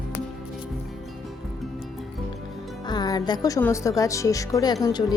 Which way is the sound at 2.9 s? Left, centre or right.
Centre.